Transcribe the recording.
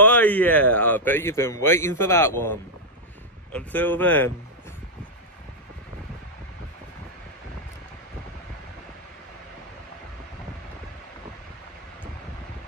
Oh yeah, I bet you've been waiting for that one. Until then.